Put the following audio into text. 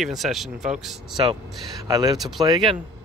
Session, folks. So I live to play again.